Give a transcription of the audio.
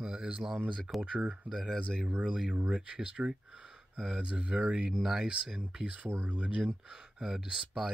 Islam is a culture that has a really rich history. It's a very nice and peaceful religion, despite